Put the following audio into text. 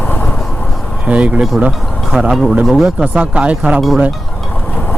हे इकडे थोडं खराब रोड आहे, बघूया कसा काय खराब रोड आहे.